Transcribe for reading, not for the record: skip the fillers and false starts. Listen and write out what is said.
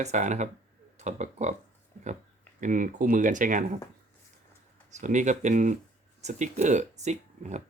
รักษานะครับ ถอดประกอบนะครับ เป็นคู่มือการใช้งานนะครับ ส่วนนี้ก็เป็นสติกเกอร์ซิกนะครับ